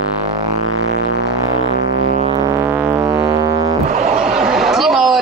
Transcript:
Timo.